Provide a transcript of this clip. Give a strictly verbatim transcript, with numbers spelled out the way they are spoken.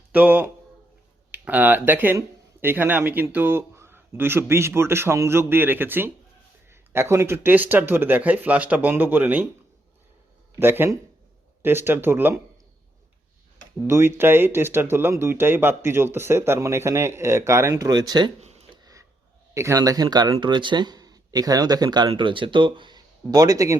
তো দেখেন, এখানে আমি কিন্তু দুইশো বিশ ভোল্টের সংযোগ দিয়ে রেখেছি। এখন একটু টেস্টার ধরে দেখাই, ফ্ল্যাশটা বন্ধ করে নেই। দেখেন, টেস্টার ধরলাম, দুইটাই টেস্টার ধরলাম, দুইটাই বাতি জ্বলতেছে, তার মানে এখানে কারেন্ট রয়েছে। এখানে দেখেন কারেন্ট রয়েছে, এখানেও দেখেন কারেন্ট রয়েছে। তো বডিতে কিন্তু।